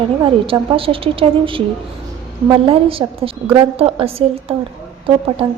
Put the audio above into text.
शनिवारी चंपाषष्ठीच्या दिवशी मल्हारी सप्तशती ग्रंथ असेल तर तो पठण.